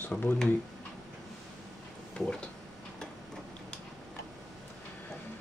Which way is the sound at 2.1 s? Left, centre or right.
Centre.